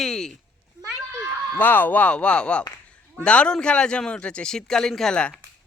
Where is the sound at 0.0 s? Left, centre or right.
Centre.